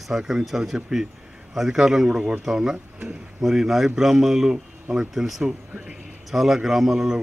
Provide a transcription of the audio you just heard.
సహకరించాలని చెప్పి అధికారులను కూడా కోరుతా ఉన్నా. మరి నాయ బ్రాహ్మణులు మనకు తెలుసు, చాలా గ్రామాలలో.